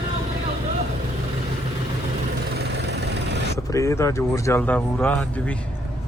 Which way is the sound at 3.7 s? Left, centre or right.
Centre.